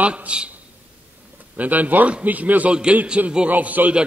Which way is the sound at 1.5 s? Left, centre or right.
Right.